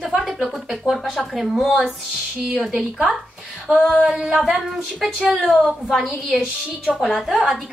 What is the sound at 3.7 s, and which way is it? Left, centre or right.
Speech, right.